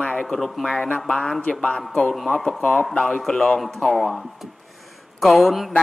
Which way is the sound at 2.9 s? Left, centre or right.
Centre.